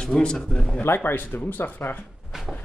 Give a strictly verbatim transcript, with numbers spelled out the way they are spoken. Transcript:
Woensdag. De, ja. Blijkbaar is het de woensdagvraag.